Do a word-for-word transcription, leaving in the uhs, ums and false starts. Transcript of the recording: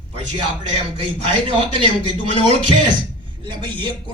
પછી આપણે એમ કઈ ભાઈને હોત ને એમ કહી, તું મને ઓળખેસ? એટલે ભાઈ એક.